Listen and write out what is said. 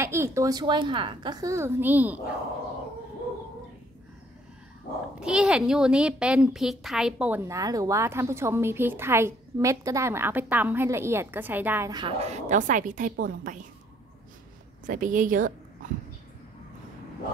อีกตัวช่วยค่ะก็คือนี่ ที่เห็นอยู่นี่เป็นพริกไทยป่นนะหรือว่าท่านผู้ชมมีพริกไทยเม็ดก็ได้เหมือนเอาไปตำให้ละเอียดก็ใช้ได้นะคะเดี๋ยวใส่พริกไทยป่นลงไป ใส่ไปเยอะๆ